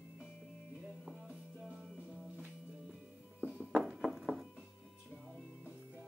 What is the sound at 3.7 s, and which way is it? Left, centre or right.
Horse, centre.